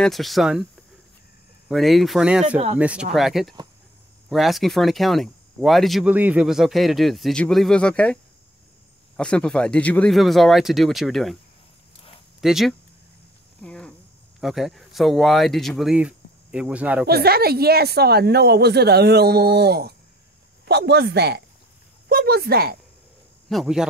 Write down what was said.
Answer, son. We're waiting for an answer, Mr. Prackett. We're asking for an accounting. Why did you believe it was okay to do this? Did you believe it was okay? I'll simplify it. Did you believe it was all right to do what you were doing? Did you? Yeah. Okay. So why did you believe it was not okay? Was that a yes or a no, or was it a what was that? What was that? No, we got